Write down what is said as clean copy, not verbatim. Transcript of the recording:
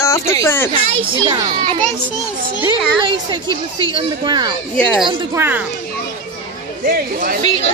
Off the fence. Get down. I didn't see Didn't they say keep your feet on the ground? Yes. Feet on the ground. There you go. Feet.